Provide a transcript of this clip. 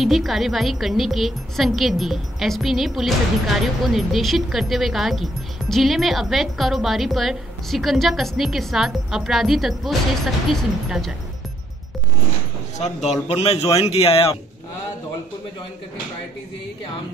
सीधी कार्यवाही करने के संकेत दिए। एसपी ने पुलिस अधिकारियों को निर्देशित करते हुए कहा कि जिले में अवैध कारोबारी पर शिकंजा कसने के साथ अपराधी तत्वों से सख्ती से निपटा जाए। सर, धौलपुर में ज्वाइन किया है आप? धौलपुर में ज्वाइन करके प्रायोरिटीज यही है कि आम।